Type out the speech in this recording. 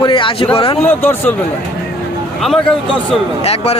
করে 80 করেন। কোনো দর চলবে না আমার কাছে, দর চলবে না। একবারে।